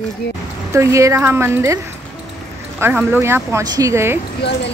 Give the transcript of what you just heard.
तो ये रहा मंदिर और हम लोग यहाँ पहुँच ही गए।